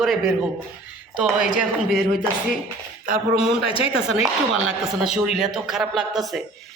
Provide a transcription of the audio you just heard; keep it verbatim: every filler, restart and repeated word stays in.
করে বের হবো। তো এই যে এখন বের হইতাছি, তারপর মনটা চাইতেছে না, একটু ভালো লাগতেছে না, শরীর এত খারাপ লাগতেছে।